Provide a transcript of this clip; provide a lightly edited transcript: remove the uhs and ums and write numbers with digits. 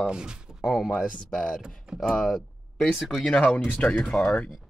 Oh my, this is bad. Basically, you know how when you start your car,